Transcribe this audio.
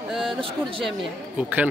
نشكر الجميع. وكان.